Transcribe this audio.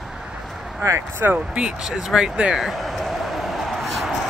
All right, so beach is right there.